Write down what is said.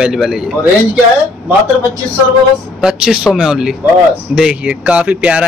Available है ये। और रेंज क्या है? मात्र 2500 रुपये बस। 2500 में ओनली। बस। देखिए काफी प्यारा।